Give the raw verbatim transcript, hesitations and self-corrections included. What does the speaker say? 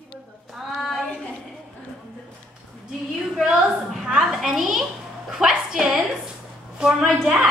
Um, do you girls have any questions for my dad?